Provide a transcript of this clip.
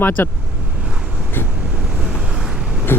Macet.